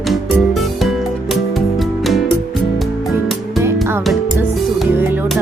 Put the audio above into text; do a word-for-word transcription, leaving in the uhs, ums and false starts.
പിന്നെ അവിടുത്തെ സ്റ്റുഡിയോയിലോട്ട്.